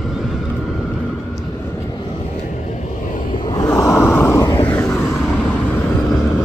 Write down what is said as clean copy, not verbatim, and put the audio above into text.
(no speech)